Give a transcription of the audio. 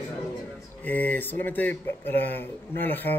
Solamente para una alajá.